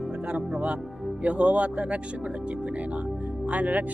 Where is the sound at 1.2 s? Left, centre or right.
Right.